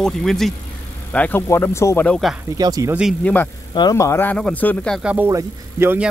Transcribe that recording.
Thì nguyên zin. Đấy, không có đâm xô vào đâu cả, thì keo chỉ nó zin, nhưng mà nó mở ra nó còn sơn cái cabo này chứ. Nhiều anh em.